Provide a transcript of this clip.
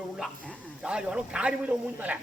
உள்ள. எவ்வளோ காரி போய் மூஞ்சி மேல.